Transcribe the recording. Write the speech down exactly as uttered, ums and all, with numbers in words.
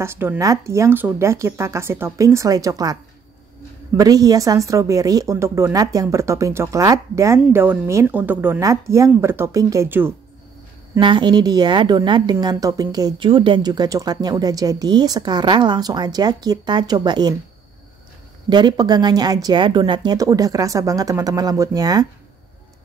Donat yang sudah kita kasih topping selai coklat. Beri hiasan stroberi untuk donat yang bertopping coklat dan daun mint untuk donat yang bertopping keju. Nah, ini dia donat dengan topping keju dan juga coklatnya udah jadi. Sekarang langsung aja kita cobain. Dari pegangannya aja, donatnya itu udah kerasa banget teman-teman lembutnya.